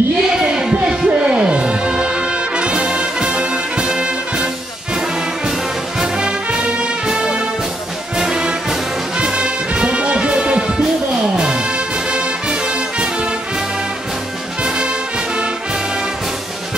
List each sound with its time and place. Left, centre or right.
0.3 s music: centre
2.5 s brass instrument: right
5.9 s music: right